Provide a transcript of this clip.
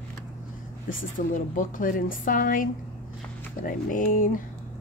This is the little booklet inside that I made.